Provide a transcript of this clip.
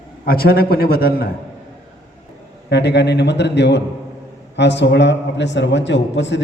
अचानकपणे बदलणार या ठिकाणी निमंत्रण देऊन हा सोहळा आपल्या सर्वांच्या उपस्थितीत.